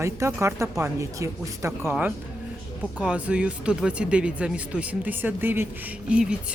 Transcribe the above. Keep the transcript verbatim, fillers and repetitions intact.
Та карта пам'яті ось така. Показую, сто двадцять дев'ять замість сто сімдесят дев'ять. І від